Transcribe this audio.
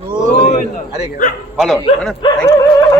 Hare Krishna. Follow. Thank you.